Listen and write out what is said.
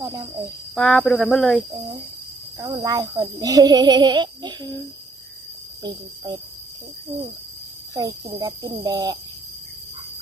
ໄປນຳເອີຍ. ປາ ໄປນຳກັນໝົດເລີຍ. ເອີ ເອົາຫຼາຍຄົນເດ້. ປີ້ງເປັດ ເຄີຍກິນແຕ່ປີ້ງແບ້.